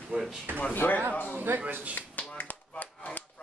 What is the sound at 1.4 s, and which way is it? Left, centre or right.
Speech, right.